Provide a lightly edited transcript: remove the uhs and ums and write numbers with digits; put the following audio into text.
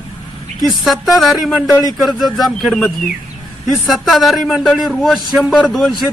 की सत्ताधारी मंडळी कर्जत जामखेडमधली ही सत्ताधारी मंडळी रोज 100, 200.